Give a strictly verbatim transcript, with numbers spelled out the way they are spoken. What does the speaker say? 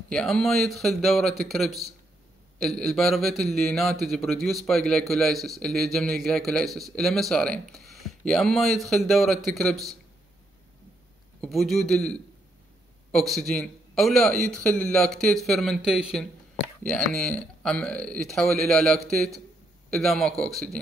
يا اما يدخل دورة كريبس، ال pyruvate اللي ناتج produced by glycolysis، اللي اجى من ال glycolysis، إلى مسارين: يا اما يدخل دورة كريبس بوجود الأكسجين، أو لا يدخل ال lactate fermentation، يعني يتحول إلى lactate إذا ماكو أكسجين.